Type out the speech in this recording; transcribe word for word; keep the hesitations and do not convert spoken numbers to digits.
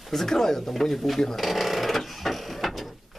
Закрывай ее там, бо они поубегают.